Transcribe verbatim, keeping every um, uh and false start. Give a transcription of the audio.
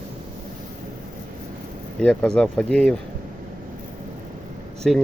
Як казав Фадєєв, сильні.